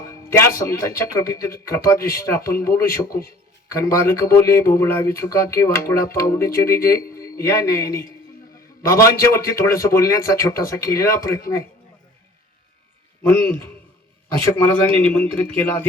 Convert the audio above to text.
त्या संतांच्या कृपादृष्टी आपण बोलू शकू. कारण बालक बोले बोबडा विचुका के वाकुळा पावले चरिजे या न्यायाने बाबांच्या वरती थोडंसं बोलण्याचा छोटासा केलेला प्रयत्न आहे. म्हणून अशोक महाराजांनी निमंत्रित केला.